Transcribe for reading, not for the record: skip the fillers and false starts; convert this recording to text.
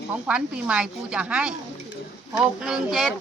ของขวัญปีใหม่ปู่จะให้617